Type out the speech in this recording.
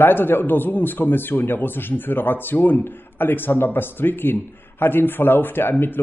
Leiter der Untersuchungskommission der Russischen Föderation, Alexander Bastrykin, hat den Verlauf der Ermittlungen